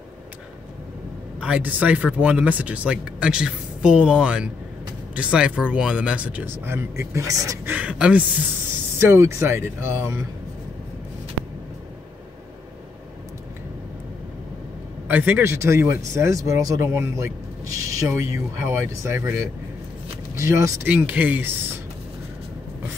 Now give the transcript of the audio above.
I deciphered one of the messages, like actually full on deciphered one of the messages. I'm so excited. I think I should tell you what it says, but I also don't want to like show you how I deciphered it, just in case.